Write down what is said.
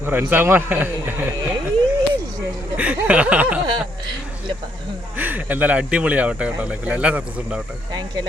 Friends ആകുമ്പോൾ. ഇല്ലപ്പാ. എന്തായാലും അടിപൊളിയാവട്ടെ കേട്ടോ, ലൈഫിൽ എല്ലാ സക്സസും ഉണ്ടാവട്ടെ. Thank you.